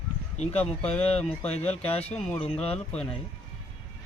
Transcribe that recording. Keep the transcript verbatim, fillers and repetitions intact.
ఇంకా ముప్పై వే ముప్పై ఐదు వేలు క్యాష్, మూడు ఉంగరాలు పోయినాయి.